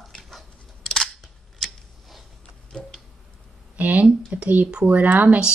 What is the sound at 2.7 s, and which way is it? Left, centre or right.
Tick-tock, centre.